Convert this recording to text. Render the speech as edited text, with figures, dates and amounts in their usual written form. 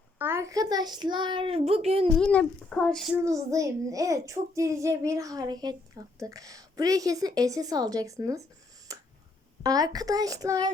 Arkadaşlar, bugün yine karşınızdayım. Evet, çok delice bir hareket yaptık. Buraya kesin SS alacaksınız. Arkadaşlar.